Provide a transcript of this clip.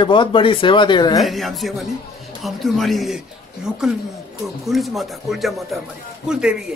बहुत बड़ी सेवा दे रहे हैं। नहीं, हम सेवा नहीं, हम तो हमारी लोकल कुल माता, कुलजा माता हमारी कुल देवी है।